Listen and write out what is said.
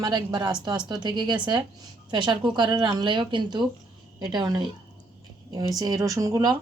আমার একবার আস্ত আস্ত থেকে গেছে। প্রেশার কুকারে রানলেও কিন্তু এটাও নেই হয়েছে। এই রসুনগুলো।